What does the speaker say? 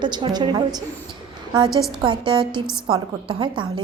ঝরঝরে হয়েছে। জাস্ট কয়েকটা টিপস ফলো করতে হয়, তাহলে।